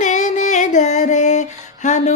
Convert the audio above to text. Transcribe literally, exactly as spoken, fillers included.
ನೆನೆದರೆ. ಹನು.